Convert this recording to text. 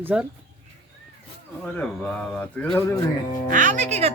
Sir. ওরে বাবা, তুই আমি কি?